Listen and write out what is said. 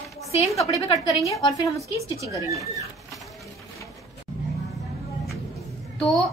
Same कपड़े पे cut करेंगे और फिर हम उसकी स्टिचिंग करेंगे। तो